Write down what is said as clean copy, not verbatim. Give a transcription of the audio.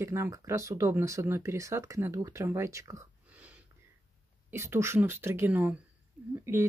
Нам как раз удобно с одной пересадкой на двух трамвайчиках из Тушино в Строгино. И